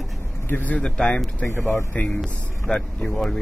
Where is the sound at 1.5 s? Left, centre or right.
Left.